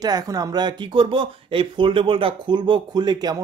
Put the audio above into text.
এখন আমরা কি করব, এই ফোল্ডেবলটা খুলবো, খুলে কেমন।